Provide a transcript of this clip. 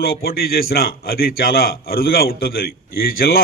పోటీ చేసినా అది చాలా అరుదుగా ఉంటుంది. ఈ జిల్లా.